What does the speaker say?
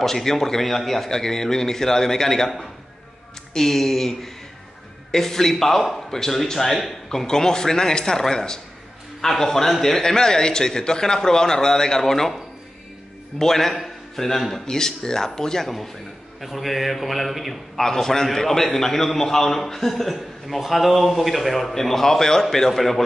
Posición porque he venido aquí a que Luis me hiciera la biomecánica y he flipado, porque se lo he dicho a él, con cómo frenan estas ruedas. Acojonante. Él me lo había dicho, dice, tú es que no has probado una rueda de carbono buena frenando. Y es la polla como frena. Mejor que como el aluminio. Acojonante. Hombre, me imagino que mojado, ¿no? En mojado un poquito peor. En mojado peor, pero por